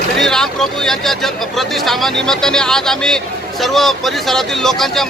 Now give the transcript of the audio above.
श्री रामप्रभू यांच्या प्रतिष्ठापना निमित्ताने आज आम्ही सर्व परिसरातील लोकांच्या.